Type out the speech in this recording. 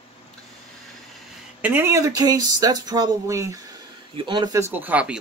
In any other case, that's probably, you own a physical copy.